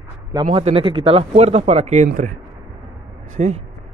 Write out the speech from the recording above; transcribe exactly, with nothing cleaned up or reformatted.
Le vamos a tener que quitar las puertas para que entre, ¿sí?